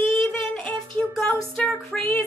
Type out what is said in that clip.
Even if you ghost her crazy.